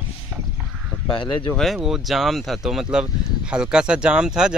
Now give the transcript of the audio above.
तो पहले जो है वो जाम था, तो मतलब हल्का सा जाम था।